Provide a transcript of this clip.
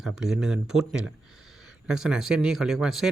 ครับหรือเนินพุทธเนี่ยแหละ ลักษณะเส้นนี้เขาเรียกว่าเส้น